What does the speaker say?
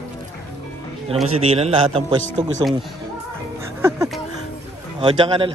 Ito naman si Dylan, lahat ng pwesto gustong. O, dyan ka na lang.